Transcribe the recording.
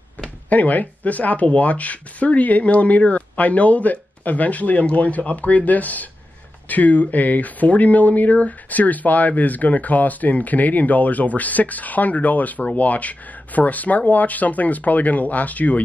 Anyway, this Apple Watch, 38 millimeter. I know that eventually I'm going to upgrade this to a 40 millimeter. Series 5 is going to cost in Canadian dollars over $600 for a watch. For a smartwatch, something that's probably going to last you a